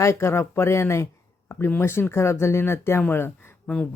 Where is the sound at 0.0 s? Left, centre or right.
Left.